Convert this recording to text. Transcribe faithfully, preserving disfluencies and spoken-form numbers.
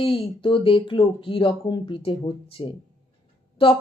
তো দেখলো কী রকম পিঠে হচ্ছে।